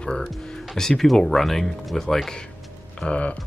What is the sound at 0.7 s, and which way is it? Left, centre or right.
Speech, centre.